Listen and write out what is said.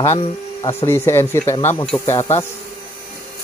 Bahan asli CNC T6 untuk T atas.